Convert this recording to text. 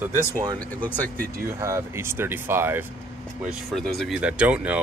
So this one, it looks like they do have H35, which for those of you that don't know,